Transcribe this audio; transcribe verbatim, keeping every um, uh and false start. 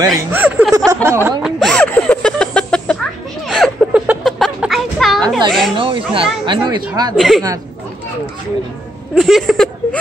Sweating. Oh, what is it? I found I was like, I know it's not. I know it's hot, but it's not. Sweating.